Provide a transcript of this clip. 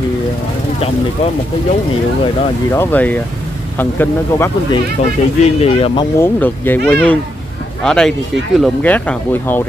Thì anh chồng thì có một cái dấu hiệu về đó gì đó về thần kinh đó cô bác quý anh chị. Còn chị Duyên thì mong muốn được về quê hương. Ở đây thì chị cứ lượm rác à, Bùi Hồ.